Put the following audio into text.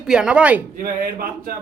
Pair না ভাই? জি ভাই, এর বাচ্চা।